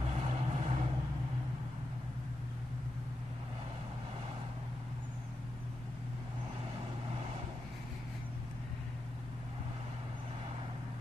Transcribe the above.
(no speech)